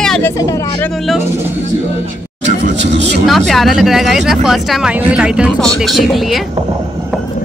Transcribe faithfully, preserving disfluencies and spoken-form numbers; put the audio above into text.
यार जैसे डरा रहे हो तुम लोग। कितना प्यारा लग रहा है गाइस। मैं फर्स्ट टाइम I हूँ light and sound देखने के लिए।